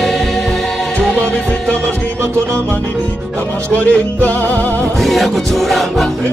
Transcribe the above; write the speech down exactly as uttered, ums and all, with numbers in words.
Ibyuma bifite amajwi mato n'amanini, amajwi arenga. Bikwiye gucurangwa.